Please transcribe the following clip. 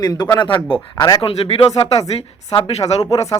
দিন দোকানে থাকবো। আর এখন যে ভিডিও ছাড়তাছি 26,000 উপরে।